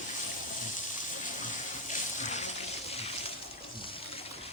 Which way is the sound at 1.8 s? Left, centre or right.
Left.